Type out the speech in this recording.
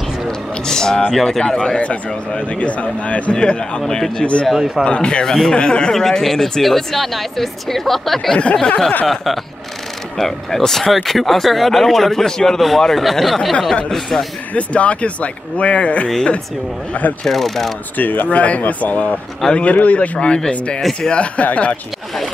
You have a 35. That's how girls are. They get something nice and you're like, I'm wearing this. I don't care about the weather. You can be candid too. It was not nice. It was $2. Oh, sorry, Cooper. I don't want to push you out of the water, man. This dock is like where? 3, 2, 1. I have terrible balance too. I feel like I'm going to fall off. I'm literally moving. Stance, yeah. Yeah, I got you.